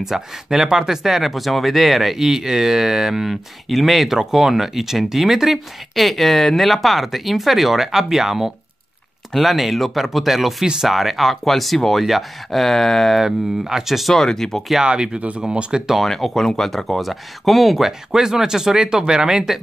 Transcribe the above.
Nella parte esterna possiamo vedere il metro con i centimetri e nella parte inferiore abbiamo l'anello per poterlo fissare a qualsivoglia accessorio tipo chiavi piuttosto che un moschettone o qualunque altra cosa. Comunque questo è un accessorietto veramente